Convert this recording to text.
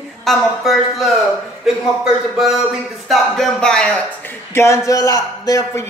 I'm my first love. Look at my first above. We need to stop gun violence. Guns are out there for you.